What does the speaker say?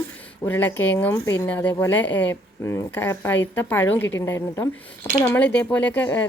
ഉരുളക്കിഴങ്ങും പിന്നെ അതേപോലെ പഴുത്ത പഴവും കിട്ടിയിട്ടുണ്ടായിരുന്നു കേട്ടോ. അപ്പോൾ നമ്മൾ ഇതേപോലെയൊക്കെ.